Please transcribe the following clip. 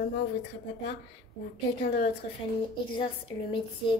Maman, votre papa ou quelqu'un de votre famille exerce le métier.